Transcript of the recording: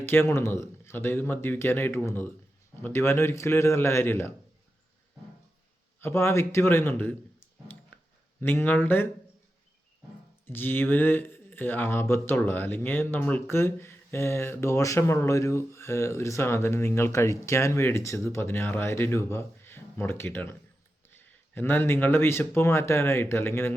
കഴിക്കാൻ കൊണ്ടുവന്നത്, അതായത് മദ്യപിക്കാനായിട്ട് കൊണ്ടുവന്നത്. മദ്യപാനം ഒരിക്കലും ഒരു നല്ല കാര്യമല്ല. അപ്പോൾ ആ വ്യക്തി പറയുന്നുണ്ട്, നിങ്ങളുടെ ജീവന് ആപത്തുള്ള അല്ലെങ്കിൽ നമ്മൾക്ക് ദോഷമുള്ളൊരു സാധനം നിങ്ങൾ കഴിക്കാൻ മേടിച്ചത് 16,000 രൂപ മുടക്കിയിട്ടാണ്. എന്നാൽ നിങ്ങളുടെ വിശപ്പ് മാറ്റാനായിട്ട് അല്ലെങ്കിൽ.